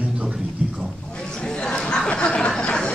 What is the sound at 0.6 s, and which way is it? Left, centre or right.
Speech, right.